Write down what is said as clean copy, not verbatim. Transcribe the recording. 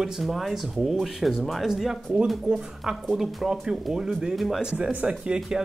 Mais roxas, mais de acordo com a cor do próprio olho dele, mas essa aqui é que é a